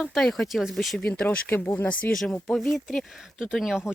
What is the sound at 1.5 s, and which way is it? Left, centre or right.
Speech, left.